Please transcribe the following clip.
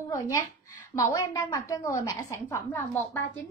Rồi nha. Mẫu em đang mặc trên người mã sản phẩm là 139.